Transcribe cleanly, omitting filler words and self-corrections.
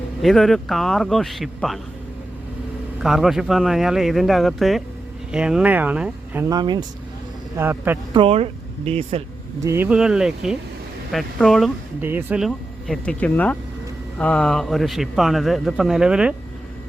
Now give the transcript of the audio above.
ഇതൊരു cargo ഷിപ്പാണ്. Cargo ship എന്ന് പറഞ്ഞു കഴിഞ്ഞാൽ ഇതിന്റെ അകത്ത് എണ്ണയാണ്. എണ്ണ means petrol, diesel. ദ്വീപുകളിലേക്ക് പെട്രോളും ഡീസലും എത്തിക്കുന്ന ഒരു ഷിപ്പാണിത്. ഇതിപ്പോൾ നിലവിൽ